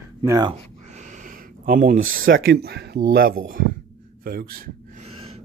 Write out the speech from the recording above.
Now, I'm on the second level, folks.